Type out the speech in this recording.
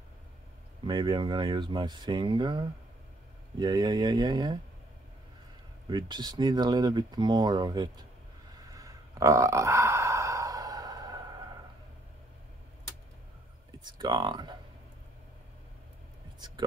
Maybe I'm gonna use my finger. Yeah. We just need a little bit more of it. Ah, it's gone. It's gone.